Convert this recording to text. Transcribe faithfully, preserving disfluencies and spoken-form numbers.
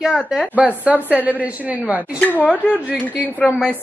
क्या आता है, बस सब celebration in one. Ishu, what you drinking from my?